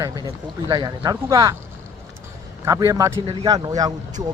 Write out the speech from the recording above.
နိုင်ဘဲနဲ့ဂိုးပေးလိုက်ရတယ်။နောက်တစ်ခုက ဂါဘရီယယ်မာတင်နယ်လီကနော်ယာကိုကျော်